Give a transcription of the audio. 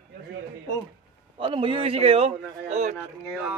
Oh, ano mo, UC kayo? Oh. Natin ngayon.